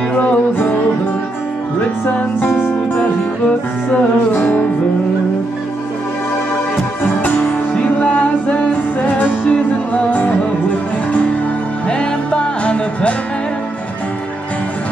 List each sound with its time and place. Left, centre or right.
0.1 s music: left
2.6 s music: left
4.3 s music: left
7.0 s music: left
7.7 s music: left
11.9 s music: left